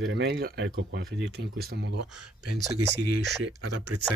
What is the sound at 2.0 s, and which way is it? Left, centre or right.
Speech, right.